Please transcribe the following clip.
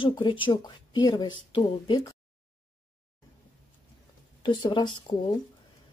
Крючок в первый столбик, то есть в раскол.